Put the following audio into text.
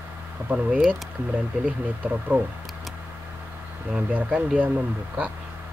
Open with, kemudian pilih Nitro Pro. Nah, biarkan dia membuka.